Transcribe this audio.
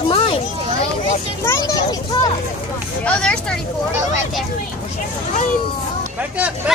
Mine. Oh, there's 34. Oh, right there. Back up.